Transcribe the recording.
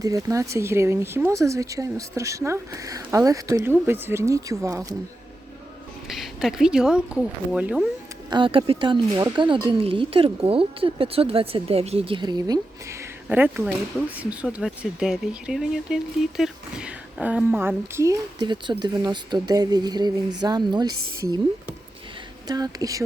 19 гривень. Хімоза, звичайно, страшна, але хто любить, зверніть увагу. Так, відділ алкоголю. Капітан Морган 1 літр, Gold 529 гривень. Red Label 729 гривень 1 літр. Манкі 999 гривень за 0,7. Так, і що